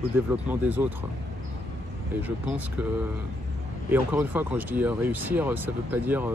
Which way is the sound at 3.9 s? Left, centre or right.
Centre.